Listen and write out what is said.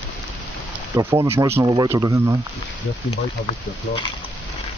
Da vorne schmeißen wir aber weiter dahin, ne? Ich werf den weiter weg, ja klar.